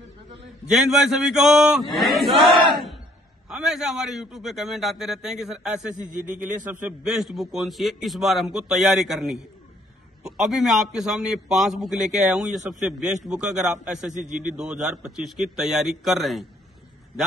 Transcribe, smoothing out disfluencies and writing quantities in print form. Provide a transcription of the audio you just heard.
जय हिंद भाई सभी को। हमेशा हमारे YouTube पे कमेंट आते रहते हैं कि sir SSC GD के लिए सबसे बेस्ट बुक कौन सी है, इस बार हमको तैयारी करनी है। तो अभी मैं आपके सामने ये 5 बुक लेके आया हूं। ये सबसे बेस्ट बुक है अगर आप एसएससी जीडी 2025 की तैयारी कर रहे हैं।